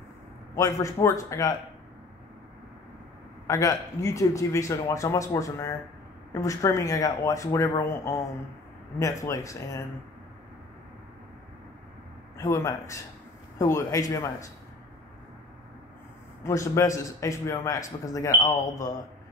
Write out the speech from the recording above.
Like for sports, I got YouTube TV so I can watch all my sports on there. And for streaming, I got watch whatever I want on Netflix and Hulu Max, Hulu, HBO Max. Which the best is HBO Max because they got all the